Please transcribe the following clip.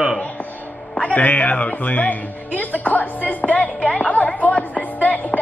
Damn, how clean. You just a corpse, it's done. I'm on the Forbes, it's done.